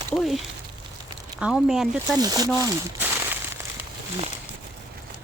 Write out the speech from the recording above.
อุ้ย เอาแม่นอยู่ต้นนี้พี่น้อง